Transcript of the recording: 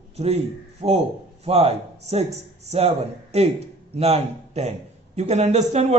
3, 4, 5, 6, 7, 8, 9, 10. You can understand what